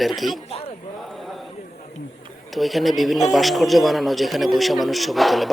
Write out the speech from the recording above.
আর কি। তো এখানে বিভিন্ন ভাস্কর্য বানানো, যেখানে বসে মানুষ ছবি তোলে।